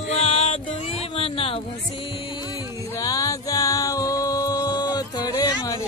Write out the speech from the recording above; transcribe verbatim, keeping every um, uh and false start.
दुई मना भुसी राजा ओ थोड़े मरे।